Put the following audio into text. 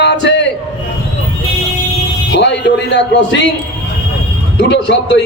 আছে, হয় ডোরিনা ক্রসিং, দুটো শব্দ।